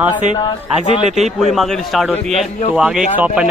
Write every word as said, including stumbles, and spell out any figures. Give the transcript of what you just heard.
यहाँ से एग्जिट लेते ही पूरी मार्केट स्टार्ट होती है। तो आगे एक शॉप पड़ने।